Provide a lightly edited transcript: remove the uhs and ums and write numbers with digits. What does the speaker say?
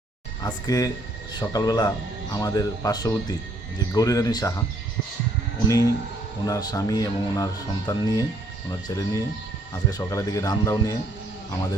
আজকে সকালবেলা আমাদের পার্শ্ববর্তী যে গৌরীরানী সাহা, উনি ওনার স্বামী এবং ওনার সন্তান নিয়ে, ওনার ছেলে নিয়ে আজকে সকালের দিকে রান্দাও নিয়ে আমাদের।